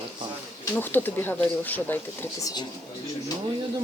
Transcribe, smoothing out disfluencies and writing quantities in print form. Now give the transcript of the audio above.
Ну, хто тобі говорив, що дайте 3 тисячі? Ну, я думаю.